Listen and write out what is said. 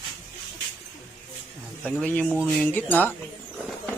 Tanggalin nyo muna yung gitna.